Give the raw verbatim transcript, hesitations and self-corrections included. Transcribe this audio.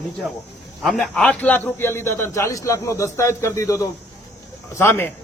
નીચે આવો. અમને આઠ લાખ રૂપિયા લીધા હતા, ચાલીસ લાખનો દસ્તાવેજ કરી દીધો હતો સામે.